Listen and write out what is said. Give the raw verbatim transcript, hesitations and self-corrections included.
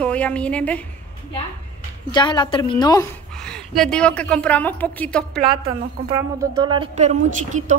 Ya miren, ve. Ya. Ya se la terminó. Les digo que compramos poquitos plátanos. Compramos dos dólares, pero muy chiquitos.